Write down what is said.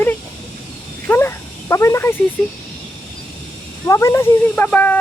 Dali. Go na. Bye-bye na kay Sisi. Bye-bye na, Sisi. Bye-bye.